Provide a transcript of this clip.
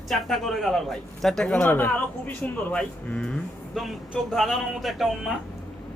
চারটা করে কালার ভাই। চারটা কালার হবে। আরো খুবই সুন্দর ভাই, একদম চোখ ধাঁধানোর মতো একটা ওড়না।